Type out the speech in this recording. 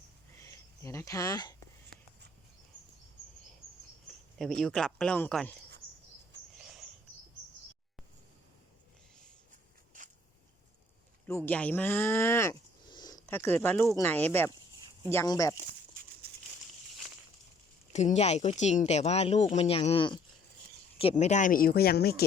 เดี๋ยวนะคะ เดี๋ยวแม่อิ๋วกลับกล้องก่อน ลูกใหญ่มาก ถ้าเกิดว่าลูกไหนแบบยังแบบ ถึงใหญ่ก็จริง แต่ว่าลูกมันยังเก็บไม่ได้แม่อิ๋วก็ยังไม่เก็บ